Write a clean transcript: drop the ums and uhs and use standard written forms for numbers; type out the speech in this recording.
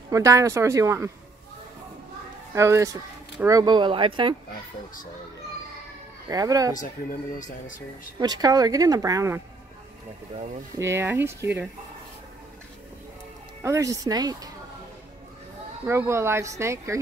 What dinosaurs you want? Oh, this Robo Alive thing? I think so, yeah. Grab it up. He's like, remember those dinosaurs? Which color? Get in the brown one. Like the brown one? Yeah, he's cuter. Oh, there's a snake. Robo Alive snake. Are